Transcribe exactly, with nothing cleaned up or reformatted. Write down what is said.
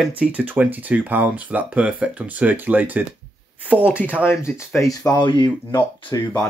twenty to twenty-two pounds for that perfect uncirculated. forty times its face value, not too bad.